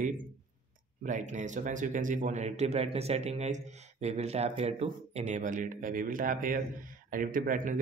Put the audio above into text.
Brightness. So friends, you can see phone adaptive brightness setting guys. We will tap here to enable it. We will tap here adaptive brightness.